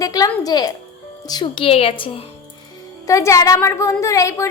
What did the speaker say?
দেখলাম যে শুকিয়ে গেছে। তো যারা আমার বন্ধুরা এই